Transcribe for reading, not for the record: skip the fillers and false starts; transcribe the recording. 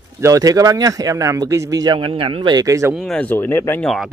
Rồi thế các bác nhé, em làm một cái video ngắn ngắn về cái giống dổi nếp lá nhỏ.